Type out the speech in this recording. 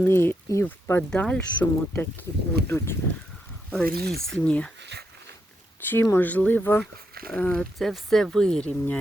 І в подальшому такі будуть різні, чи, можливо, це все вирівняється.